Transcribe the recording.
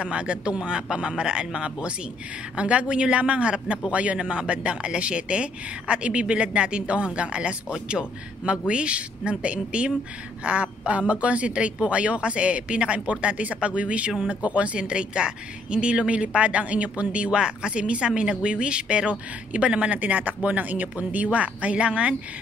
Mga gantong mga pamamaraan, mga bossing. Ang gagawin nyo lamang, harap na po kayo ng mga bandang alas 7 at ibibilad natin to hanggang alas 8. Mag-wish ng taimtim, mag-concentrate po kayo kasi pinaka-importante sa pag-wish yung nagko-concentrate ka. Hindi lumilipad ang inyo pong diwa kasi minsan may nagwi-wish pero iba naman ang tinatakbo ng inyo pong diwa. Kailangan